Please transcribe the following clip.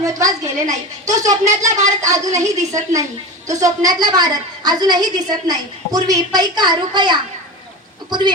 पूर्णत्वास गेले नाही. तो स्वप्नातला भारत अजूनही दिसत नाही. तो स्वप्नातला भारत अजूनही दिसत नाही. पूर्वी पैका रुपया, पूर्वी.